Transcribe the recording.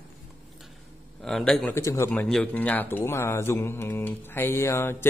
Đây cũng là cái trường hợp mà nhiều nhà tủ mà dùng hay.